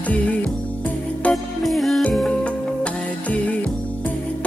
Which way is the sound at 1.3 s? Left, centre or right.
Centre.